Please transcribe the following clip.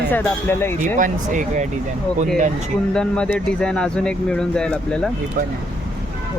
आहेत आपल्याला इथे. ही पण एक आहे डिझाईन कुंदनची. कुंदन मध्ये डिझाईन अजून एक मिळून जाईल आपल्याला. ही पण आहे.